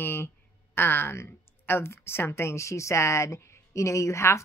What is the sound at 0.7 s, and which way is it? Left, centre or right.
A woman's voice, left.